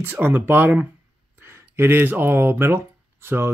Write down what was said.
On the bottom, it is all metal, so